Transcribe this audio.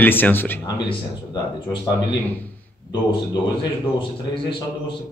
Sensuri. În ambele sensuri, da. Deci o stabilim 220, 230 sau 240.